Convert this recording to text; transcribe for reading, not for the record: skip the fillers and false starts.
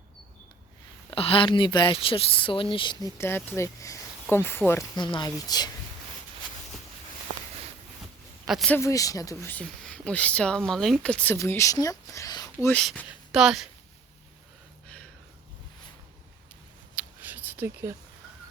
Гарний вечір, сонячний, теплий, комфортно навіть. А це вишня, друзі. Ось ця маленька, це вишня. Ось та. Що це таке?